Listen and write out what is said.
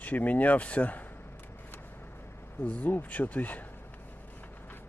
Чи мінявся зубчатий.